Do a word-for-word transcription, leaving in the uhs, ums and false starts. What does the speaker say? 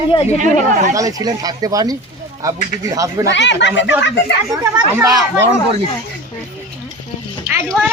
সকালে ছিলেন, থাকতে পারেনি। আর বুদ্ধিদির হাসবেন আছে, তাকে আমরা আমরা বরণ করে নিচ্ছি।